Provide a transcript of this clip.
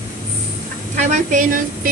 Taiwan famous.